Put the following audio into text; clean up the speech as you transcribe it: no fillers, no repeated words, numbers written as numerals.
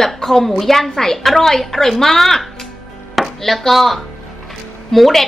แบบคอหมูย่างใส่อร่อยอร่อยมาก แล้วก็ หมูเด็ด